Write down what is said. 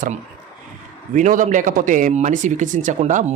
వినోదం లేకపోతే మనిషి వికసించకుండా.